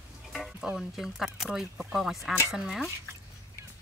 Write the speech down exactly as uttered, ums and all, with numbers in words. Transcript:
បងប្អូនយើងកាត់ព្រុយបកងឲ្យស្អាតសិនមក។